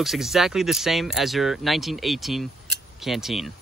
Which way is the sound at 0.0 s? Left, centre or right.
Centre.